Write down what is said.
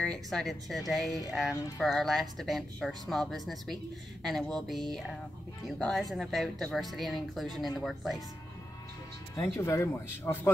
Very excited today for our last event for Small Business Week, and it will be with you guys and about diversity and inclusion in the workplace. Thank you very much. Of course.